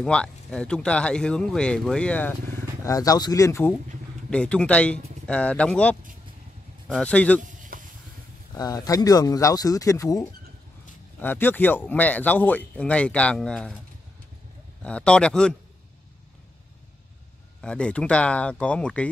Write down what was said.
Ngoại, chúng ta hãy hướng về với giáo xứ Liên Phú để chung tay đóng góp xây dựng thánh đường giáo xứ Thiên Phú, tước hiệu mẹ giáo hội ngày càng to đẹp hơn, để chúng ta có một cái.